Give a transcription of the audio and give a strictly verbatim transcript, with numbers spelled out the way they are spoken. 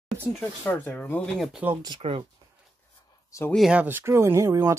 Tips and Tricks Thursday, removing a plugged screw. So we have a screw in here we want.